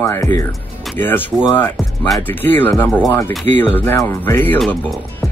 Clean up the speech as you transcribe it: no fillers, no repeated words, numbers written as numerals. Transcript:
White here. Guess what? My tequila, Number Juan Tequila, is now available.